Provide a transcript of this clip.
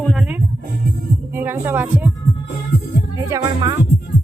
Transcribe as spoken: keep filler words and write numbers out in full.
উনানে এখানে সব আছে। এই যে আমার মা।